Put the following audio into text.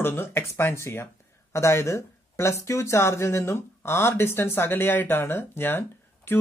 ഒന്ന് എക്സ്പാൻഡ് ചെയ്യാം. അതായത് പ്ലസ് ക്യൂ ചാർജിൽ നിന്നും ആർ ഡിസ്റ്റൻസ് അകലെയായിട്ടാണ് ഞാൻ ക്യൂ.